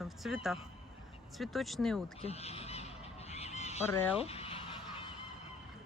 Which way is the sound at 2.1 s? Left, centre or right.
Centre.